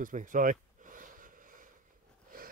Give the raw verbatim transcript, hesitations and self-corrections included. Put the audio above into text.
Excuse me, sorry.